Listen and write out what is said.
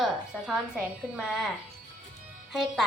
สะท้อนแสงขึ้นมา ให้ตัด